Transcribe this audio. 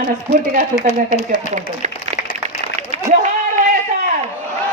మనస్ఫూర్తిగా కృతజ్ఞతలు చెప్పుకుంటుంది. జోహార్ వైఎస్ఆర్.